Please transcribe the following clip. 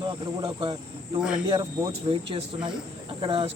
అక్కడ కూడా ఒక 2 NDRF boats wait చేస్తున్నాయి. అక్కడ.